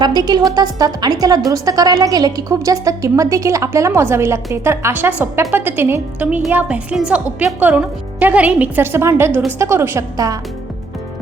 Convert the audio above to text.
खराब देखील होत असतात आणि त्याला दुरुस्त करायला गेलं की खूप जास्त किंमत देखील आपल्याला मोजावी लागते. तर अशा सोप्या पद्धतीने तुम्ही या व्हॅसलीनचा उपयोग करून त्या घरी मिक्सरचं भांडं दुरुस्त करू शकता.